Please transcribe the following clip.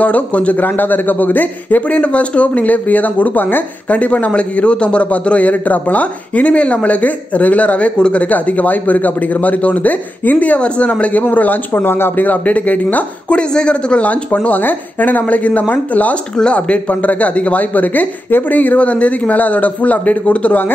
கொஞ்சம் கிராண்டாக தான் இருக்க போகுது. எப்படின்னு ஃபர்ஸ்ட் ஓப்பனிங்லேயே ஃப்ரீயாக தான் கொடுப்பாங்க. கண்டிப்பாக நம்மளுக்கு 29 ரூபா 10 ரூபா ஏறிட்டுறப்பலாம் இனிமேல் நம்மளுக்கு ரெகுலராகவே கொடுக்கறதுக்கு அதிக வாய்ப்பு இருக்குது அப்படிங்கிற மாதிரி தோணுது. இந்தியா வருஷம் நம்மளுக்கு எப்போ லான்ச் பண்ணுவாங்க அப்படிங்கிற அப்டேட் கேட்டிங்கன்னா கூடிய சீக்கிரத்துக்குள்ள லான்ச் பண்ணுவாங்க. ஏன்னா நம்மளுக்கு இந்த மந்த் லாஸ்ட்டுக்குள்ள அப்டேட் பண்ணுறதுக்கு அதிக வாய்ப்பு இருக்குது. எப்படியும் 20ஆம் தேதிக்கு மேலே அதோட ஃபுல் அப்டேட் கொடுத்துருவாங்க.